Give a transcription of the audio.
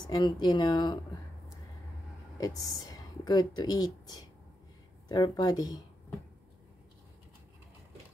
And you know, it's good to eat to our body.